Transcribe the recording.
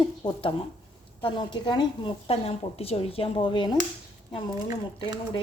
ഉത്തമം. അപ്പം നോക്കിക്കാണി, മുട്ട ഞാൻ പൊട്ടിച്ചൊഴിക്കാൻ പോവുകയാണ്. ഞാൻ 3 മുട്ടയാണ് കൂടെ.